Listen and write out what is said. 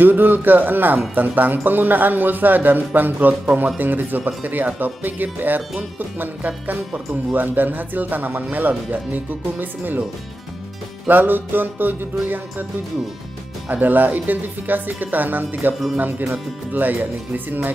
Judul ke-6 tentang penggunaan mulsa dan plant growth promoting rhizobacteria atau PGPR untuk meningkatkan pertumbuhan dan hasil tanaman melon yakni Cucumis melo. Lalu contoh judul yang ketujuh adalah identifikasi ketahanan 36 genotip kedelai yakni Glycine.